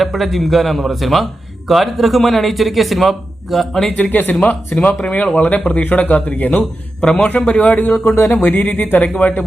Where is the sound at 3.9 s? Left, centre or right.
Left.